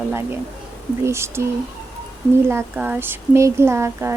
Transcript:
লাগে। বৃষ্টি, নীল আকাশ, মেঘলা আকাশ।